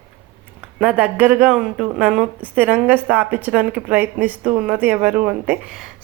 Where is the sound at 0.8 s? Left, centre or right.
Centre.